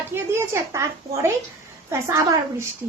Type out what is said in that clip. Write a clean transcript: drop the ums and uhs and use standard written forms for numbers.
পাঠিয়ে দিয়েছে, আর তারপরেই ব্যাস আবার বৃষ্টি।